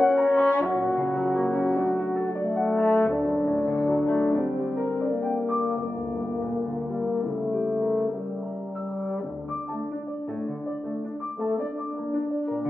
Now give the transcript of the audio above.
(no speech)